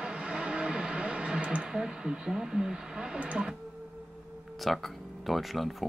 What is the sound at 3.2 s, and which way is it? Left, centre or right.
Music, right.